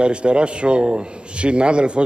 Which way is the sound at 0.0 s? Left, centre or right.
Right.